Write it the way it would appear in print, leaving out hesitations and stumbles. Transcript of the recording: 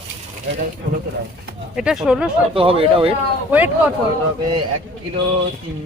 এটা 1600 টাকা। এটা 1600। কত হবে এটা ওয়েট? ওয়েট কত? হবে 1 কিলো 3।